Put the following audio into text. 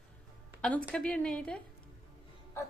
Anıtkabir neydi?